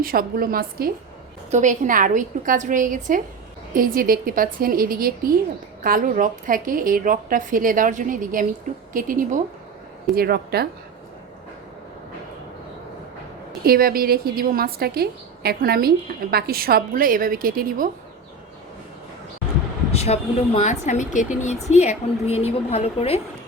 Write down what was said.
সবগুলো মাছকে। তবে এখানে আরও একটু কাজ রয়ে গেছে। এই যে দেখতে পাচ্ছেন এদিকে একটি কালো রক থাকে, এই রকটা ফেলে দেওয়ার জন্য এদিকে আমি একটু কেটে নিব। এই যে রকটা এভাবে রেখে দিব মাছটাকে। এখন আমি বাকি সবগুলো এভাবে কেটে নিব। সবগুলো মাছ আমি কেটে নিয়েছি, এখন ধুয়ে নিব ভালো করে।